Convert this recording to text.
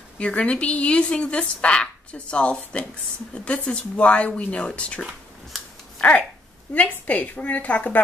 You're going to be using this fact to solve things. This is why we know it's true. All right, next page, we're going to talk about